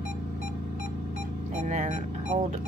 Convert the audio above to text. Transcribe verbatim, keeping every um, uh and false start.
And then hold